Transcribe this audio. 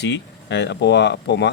အဲအပေါ်မှာ